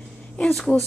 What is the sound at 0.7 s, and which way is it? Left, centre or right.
Speech, centre.